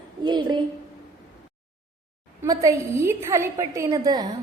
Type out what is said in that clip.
ಇಲ್ರಿ. ಮತ್ತು ಈ ತಾಲಿಪಟ್ಟು ಏನದ?